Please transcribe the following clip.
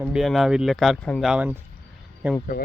બેન આવી એટલે કારખાને જવાનું, કેમ કે.